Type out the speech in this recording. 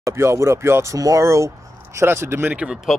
Up, y'all? What up, y'all? Tomorrow, shout out to Dominican Republic.